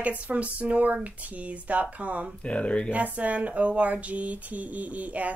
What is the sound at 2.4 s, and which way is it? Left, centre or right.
Speech, centre.